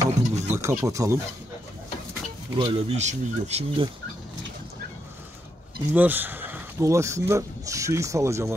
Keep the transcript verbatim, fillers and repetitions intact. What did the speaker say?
Kapımızı da kapatalım. Burayla bir işimiz yok. Şimdi bunlar dolaşsınlar, şeyi salacağım.